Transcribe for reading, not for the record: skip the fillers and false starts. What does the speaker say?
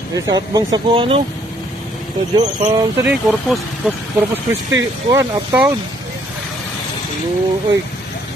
Eh, sa atbang sa ko ano? Sa ni Corpus Christi, kuan, Uptown. Hello, oy.